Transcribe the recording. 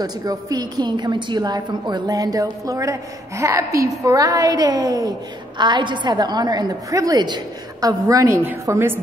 It's your girl Fee King coming to you live from Orlando, Florida. Happy Friday! I just had the honor and the privilege of running for Miss.